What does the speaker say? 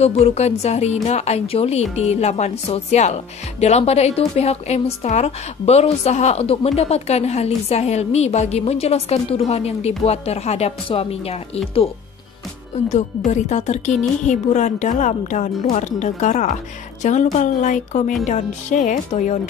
Keburukan Zahrina Anjoli di laman sosial. Dalam pada itu, pihak mStar berusaha untuk mendapatkan Haliza Helmi bagi menjelaskan tuduhan yang dibuat terhadap suaminya itu. Untuk berita terkini hiburan dalam dan luar negara, jangan lupa like, komen dan share. Toyon.